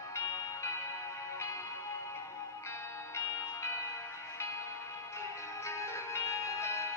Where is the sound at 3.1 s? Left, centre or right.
Left.